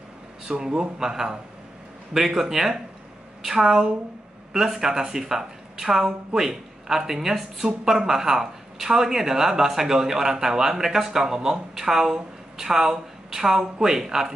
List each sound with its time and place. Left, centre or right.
0.5 s speech: centre